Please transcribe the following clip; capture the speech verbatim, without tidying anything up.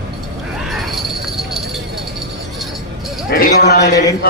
రెడీగా ఉండాలి.